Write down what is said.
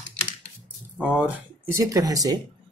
और इसी तरह से।